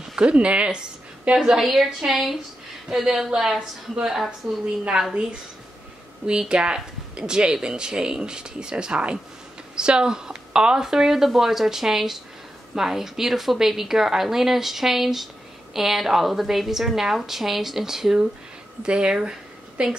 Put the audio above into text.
Goodness. We have Zaire changed. And then last but absolutely not least, we got Jalen changed. He says hi. So all three of the boys are changed. My beautiful baby girl Eileena is changed, and all of the babies are now changed into their things.